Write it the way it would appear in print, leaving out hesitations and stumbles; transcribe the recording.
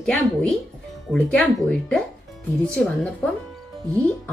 കുളിക്കാൻ പോയിട്ട് തിരിച്ചു വന്നപ്പം ഈ